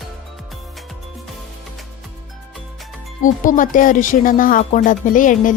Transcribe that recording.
ಉಪ್ಪು ಮತ್ತು ಅರಿಶಿಣನ ಹಾಕೊಂಡಾದ್ಮೇಲೆ ಎಣ್ಣೆಲಿ.